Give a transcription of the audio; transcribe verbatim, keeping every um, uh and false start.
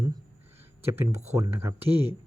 จะเป็นบุคคลนะครับที่